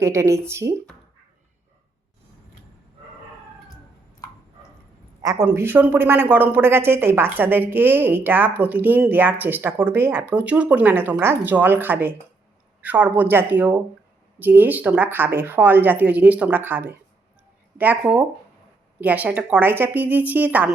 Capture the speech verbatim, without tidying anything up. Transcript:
কেটে নিচ্ছি। এখন ভীষণ পরিমাণে গরম পড়ে গেছে, তাই বাচ্চাদেরকে এইটা প্রতিদিন দেওয়ার চেষ্টা করবে। আর প্রচুর পরিমাণে তোমরা জল খাবে, শরবত জাতীয় জিনিস তোমরা খাবে, ফল জাতীয় জিনিস তোমরা খাবে। দেখো গ্যাসে একটা কড়াই চাপিয়ে দিয়েছি, তার।